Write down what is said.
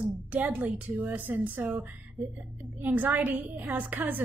Deadly to us. And so anxiety has cousins.